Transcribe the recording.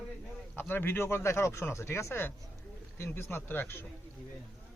আপনারা video call দেখার option আছে, ঠিক আছে? 3 পিস মাত্র 100।